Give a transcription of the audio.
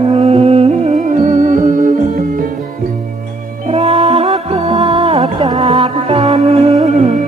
รัก จากกัน